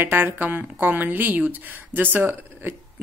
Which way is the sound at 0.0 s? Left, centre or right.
Right.